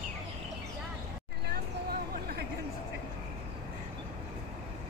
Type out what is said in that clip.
Kailangan mawawala dyan sa.